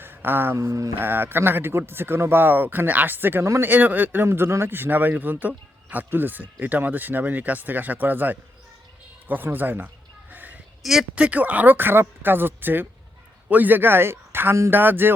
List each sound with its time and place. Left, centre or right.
0.0 s a sound: right
0.5 s mantra: right
0.9 s speech: right
3.6 s speech: right
4.3 s speech: right
9.2 s a sound: right
11.1 s a man's voice: centre